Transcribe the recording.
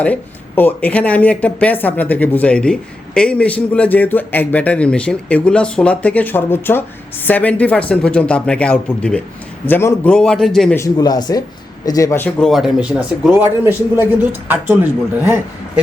ও এখানে আমি একটা প্যাচ আপনাদেরকে বুঝাই দিই। এই মেশিনগুলো যেহেতু এক ব্যাটারির মেশিন, এগুলা সোলার থেকে সর্বোচ্চ 70% পর্যন্ত আপনাকে আউটপুট দিবে। যেমন গ্রোওয়াটের যে মেশিনগুলো আছে, এই যে পাশে গ্রোওয়াটের মেশিন আছে, গ্রোওয়াটের মেশিনগুলো কিন্তু 48 ভোল্টের, হ্যাঁ।